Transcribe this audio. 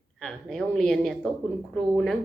ในห้องเรียนเนี่ยโต๊ะคุณครูหนัง